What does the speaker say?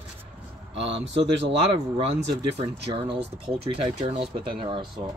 So there's a lot of runs of different journals, the poultry type journals, but then there are also